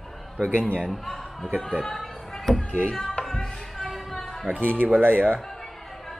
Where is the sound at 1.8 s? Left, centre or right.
Centre.